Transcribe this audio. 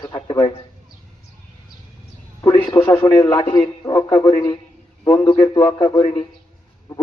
থাকতে পারিনি। পুলিশ প্রশাসনের লাঠির তোয়াক্কা করিনি, বন্দুকের তোয়াক্কা করিনি।